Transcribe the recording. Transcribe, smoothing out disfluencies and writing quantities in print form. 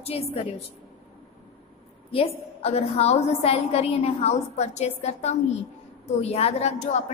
Purchase કર્યો છે. Yes, અગર હાઉસ સેલ કરી અને હાઉસ પરચેસ કરતા હોઈએ તો યાદ રાખજો.